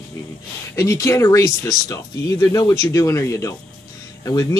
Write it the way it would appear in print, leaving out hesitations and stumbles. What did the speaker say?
And you can't erase this stuff. You either know what you're doing or you don't. And with me,